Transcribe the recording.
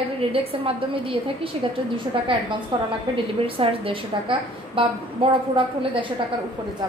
রেডেক্সের মাধ্যমে দিয়ে থাকি, সেক্ষেত্রে 200 টাকা অ্যাডভান্স করা লাগবে, ডেলিভারি চার্জ 150 টাকা, বা বড় প্রোডাক্ট হলে 150 টাকার উপরে যাবে।